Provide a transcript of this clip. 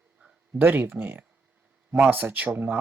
Дорівнює маса човна.